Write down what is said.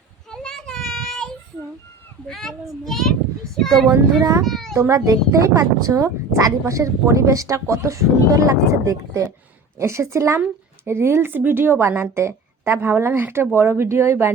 তো বন্ধুরা, তোমরা দেখতেই পাচ্ছ চারিপাশের পরিবেশটা কত সুন্দর লাগছে দেখতে। এসেছিলাম রিলস ভিডিও বানাতে, তা ভাবলাম একটা বড় ভিডিওই বানিয়ে।